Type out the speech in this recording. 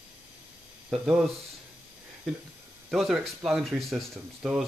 That those are explanatory systems.